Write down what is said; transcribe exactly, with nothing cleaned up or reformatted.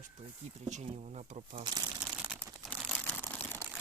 Ось по якій причині вона пропала.